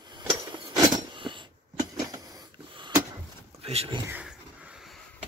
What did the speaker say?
Basically.